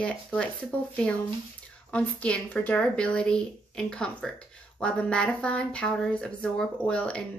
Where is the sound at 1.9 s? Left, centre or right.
Centre.